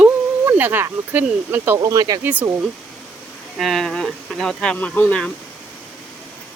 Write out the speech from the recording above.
นู้นนะคะมันขึ้นมันตกลงมาจากที่สูง เราทำมาห้องน้ำ